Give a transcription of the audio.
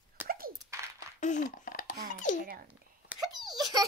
아, 잘하는데.